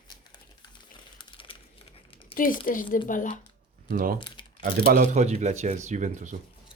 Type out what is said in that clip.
Tu jest też Dybala. No. A Dybala odchodzi w lecie z Juventusu.